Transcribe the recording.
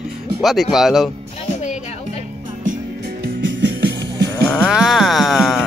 Quá tuyệt vời luôn.